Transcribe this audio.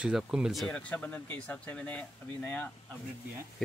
चीज़ आपको मिल सकती है। रक्षाबंधन के हिसाब से मैंने अभी नया अपडेट दिया है।